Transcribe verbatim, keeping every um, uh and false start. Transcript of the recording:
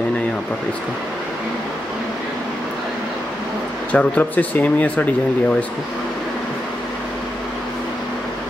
है यहाँ पर इसका, चारों तरफ से सेम ही ऐसा डिजाइन लिया हुआ है इसको।